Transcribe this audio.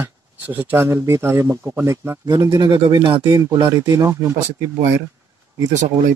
So sa channel B tayo magko-connect na. Ganun din ang gagawin natin, polarity, no? Yung positive wire dito sa kulay.